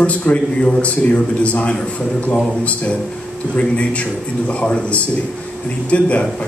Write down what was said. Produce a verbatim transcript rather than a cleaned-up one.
First great New York City urban designer, Frederick Law Olmsted, to bring nature into the heart of the city. And he did that by